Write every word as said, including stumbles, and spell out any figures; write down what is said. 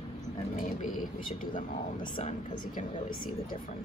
And maybe we should do them all in the sun because you can really see the difference.